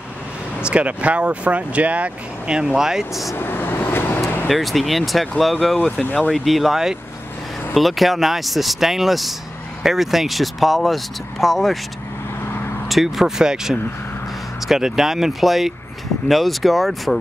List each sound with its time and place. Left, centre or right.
0.6 s speech: right; by 3.3 s centre
3.3 s vehicle: left
4.5 s speech: centre
5.8 s speech: left
6.3 s speech: centre
12.8 s speech: centre